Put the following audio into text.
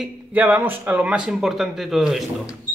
Y ya vamos a lo más importante de todo esto.